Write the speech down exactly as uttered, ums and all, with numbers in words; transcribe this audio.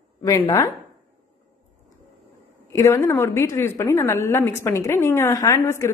வேண்டாம். இதை வந்து நம்ம ஒரு பீட்டர் யூஸ் பண்ணி நான் நல்லா மிக்ஸ் பண்ணிக்கிறேன். நீங்கள் ஹேண்ட் விஸ்க்.